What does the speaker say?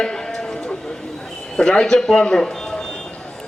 ರಾಜ್ಯಪಾಲರು.